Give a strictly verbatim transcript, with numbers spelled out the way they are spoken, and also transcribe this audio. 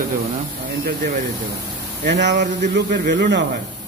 দেবো না? এন্টার দিয়ে বাইরে দেবো। এখানে আবার যদি লুপের ভ্যালু না হয়।